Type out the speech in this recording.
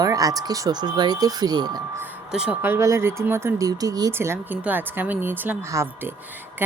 আজকে শ্বশুরবাড়িতে ফিরে এলাম। তো সকালবেলা রীতিমতন ডিউটি গিয়েছিলাম, কিন্তু আজকে আমি নিয়েছিলাম হাফ ডে।